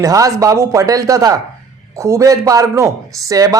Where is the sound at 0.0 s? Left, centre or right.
Right.